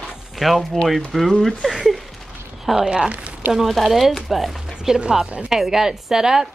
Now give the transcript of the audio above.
Cowboy boots. Hell yeah. Don't know what that is, but let's get it popping. Okay, we got it set up.